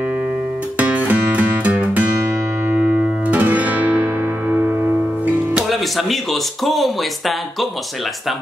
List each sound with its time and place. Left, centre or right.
0.7 s music: centre
2.7 s guitar: centre
5.2 s music: centre
5.7 s speech: centre